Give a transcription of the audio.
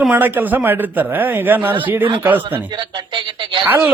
ಮಾಡೋ ಕೆಲಸ ಮಾಡಿರ್ತಾರ. ಈಗ ನಾನು ಸಿಡಿನ ಕಳಿಸ್ತೇನೆ. ಗಂಟೆ ಗಂಟೆ. ಅಲ್ಲ.